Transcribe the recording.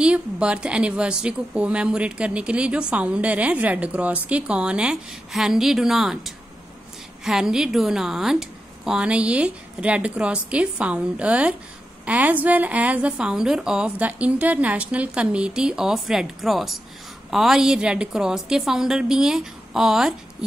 Birth anniversary को commemorate करने के लिए जो फाउंडर है रेड क्रॉस के कौन है? Henry Dunant. Henry Dunant कौन है ये? रेड क्रॉस के founder as well as the founder of the International Committee of Red Cross. और ये रेड क्रॉस के फाउंडर भी हैं और।